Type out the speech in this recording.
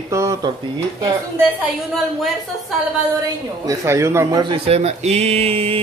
Tortillita. Es un desayuno almuerzo salvadoreño. Desayuno, almuerzo y cena. Y